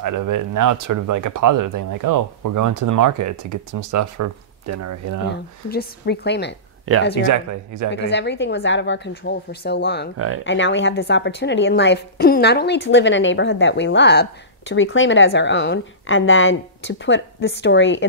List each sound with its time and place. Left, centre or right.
0.0 s speech: right
5.3 s a woman's voice: left
6.9 s speech: right
7.2 s speech: right
7.9 s a woman's voice: left
10.1 s speech: right
10.4 s a woman's voice: left